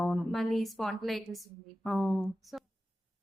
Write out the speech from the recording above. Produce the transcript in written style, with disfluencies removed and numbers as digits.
మళ్ళీ స్పాండిలైటిస్ ఉంది. సో.